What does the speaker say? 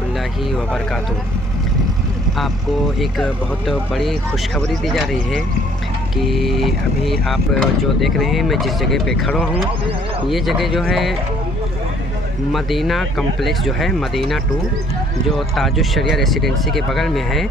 वबरकातुहू। आपको एक बहुत बड़ी खुशखबरी दी जा रही है कि अभी आप जो देख रहे हैं, मैं जिस जगह पे खड़ा हूँ, ये जगह जो है मदीना कम्प्लेक्स जो है मदीना 2, जो ताजुश्शरिया रेसिडेंसी के बगल में है।